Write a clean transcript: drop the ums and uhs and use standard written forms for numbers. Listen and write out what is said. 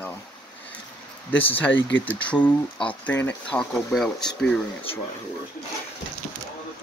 This is how you get the true, authentic Taco Bell experience right here.